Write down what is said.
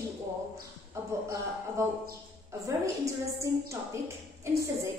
You all about a very interesting topic in physics.